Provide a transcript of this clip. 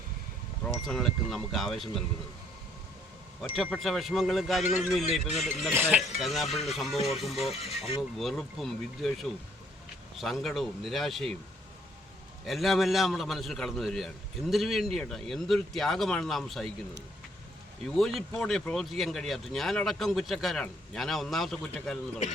പ്രവർത്തനങ്ങൾക്ക് നമുക്ക് ആവേശം നൽകുന്നത്. ഒറ്റപ്പെട്ട വിഷമങ്ങളും കാര്യങ്ങളൊന്നും ഇല്ല. ഇപ്പം ഇന്നലത്തെ കരുനാഗപ്പള്ളിയുടെ സംഭവം ഓർക്കുമ്പോൾ അങ്ങ് വെറുപ്പും വിദ്വേഷവും സങ്കടവും നിരാശയും എല്ലാം നമ്മുടെ മനസ്സിൽ കടന്നു വരികയാണ്. എന്തിനു വേണ്ടിയാണ്, എന്തൊരു ത്യാഗമാണ് നാം സഹിക്കുന്നത്. യോജിപ്പോടെ പ്രവർത്തിക്കാൻ കഴിയാത്ത ഞാനടക്കം കുറ്റക്കാരാണ്. ഞാനാ ഒന്നാമത്തെ കുറ്റക്കാരെന്ന് പറയുന്നത്.